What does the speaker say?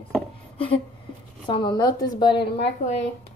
So I'm going to melt this butter in the microwave.